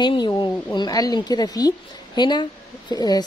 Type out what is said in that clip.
ومقلم كده فيه. هنا.